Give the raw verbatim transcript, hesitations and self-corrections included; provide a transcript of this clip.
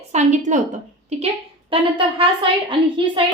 सांगितलं होतं. ठीक आहे. त्यानंतर हा साईड आणि ही साईड.